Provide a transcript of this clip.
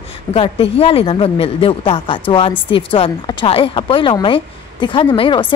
Guard te hialin an rawn melh deuh takah chuan Steve chuan, A tha e, a pawi lo mai, tikhan ni mai rawh se.